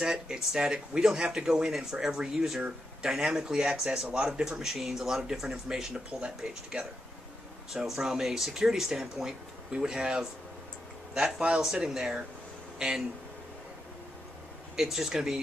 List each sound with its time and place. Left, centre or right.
0.0 s speech: centre
4.1 s speech: right
4.5 s speech: centre
7.7 s speech: centre
14.8 s speech: centre